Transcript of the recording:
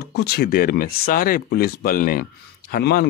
कुछ ही देर में सारे पुलिस बल ने हनुमान।